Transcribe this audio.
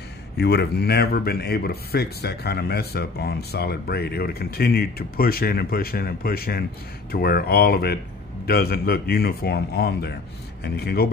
You would have never been able to fix that kind of mess up on solid braid. It would have continued to push in and push in and push in to where all of it doesn't look uniform on there. And you can go